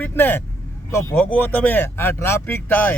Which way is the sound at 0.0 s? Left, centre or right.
Left.